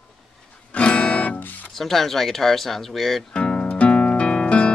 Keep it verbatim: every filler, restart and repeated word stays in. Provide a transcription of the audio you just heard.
Sometimes my guitar sounds weird.